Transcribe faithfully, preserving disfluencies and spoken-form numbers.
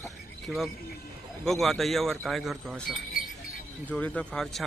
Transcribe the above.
किंवा बघू आता यावर काय करतो असं. जोडी तर फार छान.